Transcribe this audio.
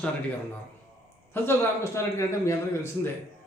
రెడ్డి గారు ఉన్నారు. సజ్జల రామకృష్ణారెడ్డి గారు అంటే మీ అందరికీ తెలిసిందే.